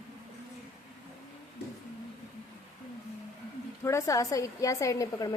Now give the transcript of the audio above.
थोडासा असं या साईडने पकड.